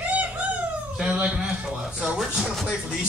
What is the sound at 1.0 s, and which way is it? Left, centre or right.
A man's voice, centre.